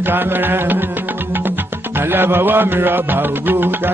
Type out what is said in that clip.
Kamẹ́rẹ́ ẹlẹ́fọwọ́ mi rọ̀bà ògo.